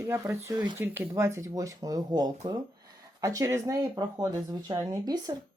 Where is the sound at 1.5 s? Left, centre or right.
Right.